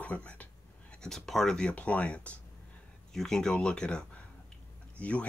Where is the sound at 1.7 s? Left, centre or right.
Left.